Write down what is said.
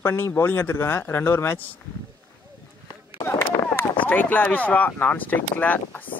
பண்ணி பவுலிங் எடுத்திருக்காங்க. 2 over match. ஸ்ட்ரைக்கில் விஸ்வா, நான் ஸ்ட்ரைக்கில்.